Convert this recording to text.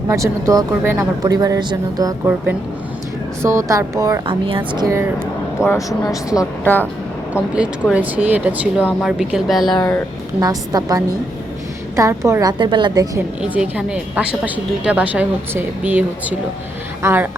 আমার জন্য দোয়া করবেন, আমার পরিবারের জন্য দোয়া করবেন। সো তারপর আমি আজকের পড়াশোনার স্লটটা কমপ্লিট করেছি। এটা ছিল আমার বিকেলবেলার নাস্তা পানি। তারপর রাতের বেলা দেখেন, এই যে এখানে পাশাপাশি দুইটা বাসায় হচ্ছে বিয়ে হচ্ছিল। আর